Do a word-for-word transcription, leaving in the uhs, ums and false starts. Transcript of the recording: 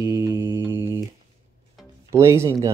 The Blazing Gun.